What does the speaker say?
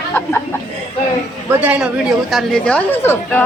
બધાયનો video ઉતારી લેજો હો શું.